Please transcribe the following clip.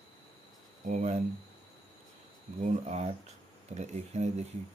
Woman গুণ 8। তাহলে এখানে দেখি।